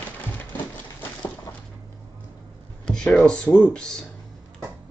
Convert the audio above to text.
Sheryl Swoopes.